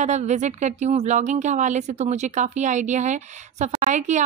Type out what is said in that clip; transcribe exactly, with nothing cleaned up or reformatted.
ज़्यादा विज़िट करती हूँ व्लॉगिंग के हवाले से, तो मुझे काफ़ी आइडिया है। सफ़ायर की।